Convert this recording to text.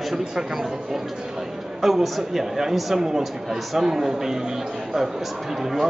Surely programmers will want to be paid. Oh, well, so, yeah, I mean, some will want to be paid. Some will be people who